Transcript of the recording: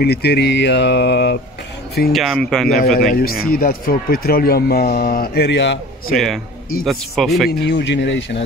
Military things. Camp and everything. Yeah. You see that for petroleum area. So Yeah, that's perfect. Really new generation.